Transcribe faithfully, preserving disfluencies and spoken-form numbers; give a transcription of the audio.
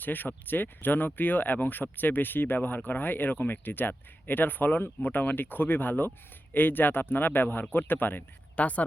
সবচেয়ে জনপ্রিয় এবং সবচেয়ে বেশি ব্যবহার করা হয় এরকম একটি জাত। এটার ফলন মোটামুটি খুবই ভালো। এই জাত আপনারা ব্যবহার করতে পারেন। তাছাড়া।